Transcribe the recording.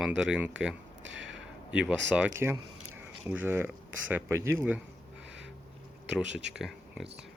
Мандаринки Івасакі. Уже все поїли трошечки. Ось.